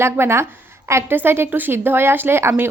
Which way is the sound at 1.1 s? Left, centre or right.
Right.